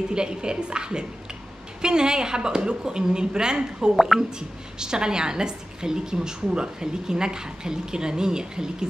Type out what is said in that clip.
تلاقي فارس أحلامك. في النهاية حابة أقول لكم ان ال brand هو انت. اشتغلي على نفسك، خليكي مشهورة، خليكي ناجحة، خليكي غنية، خليكي.